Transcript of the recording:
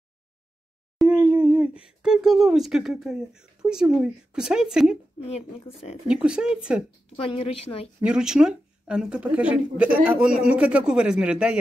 Ой-ой-ой, как головочка какая. Боже мой. Кусается, нет? Нет, не кусается. Не кусается? Он не ручной. Не ручной? А ну-ка покажи. Да, а он, ну-ка, какого размера? Дай я.